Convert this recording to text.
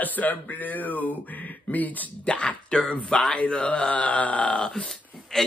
Professor Blue meets Dr. Vinyl. And